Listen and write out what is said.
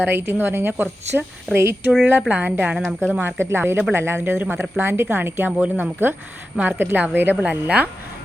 Variety എന്ന് പറഞ്ഞു കഴിഞ്ഞാൽ കുറച്ച് റേറ്റുള്ള പ്ലാന്റ് ആണ്. നമുക്കത് മാർക്കറ്റിൽ അവൈലബിൾ അല്ല. അതിന്റെ ഒരു മദർ പ്ലാന്റ് കാണിക്കാൻ പോലും നമുക്ക് മാർക്കറ്റിൽ അവൈലബിൾ അല്ല.